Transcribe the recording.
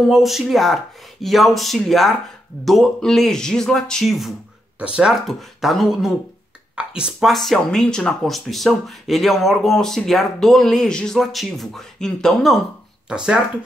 Auxiliar e auxiliar do legislativo, tá certo? Tá espacialmente na Constituição, ele é um órgão auxiliar do legislativo. Então não, tá certo?